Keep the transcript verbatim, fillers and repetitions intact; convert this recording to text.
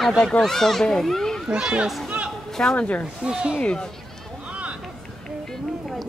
God, that girl's so big. There she is. Challenger. She's huge.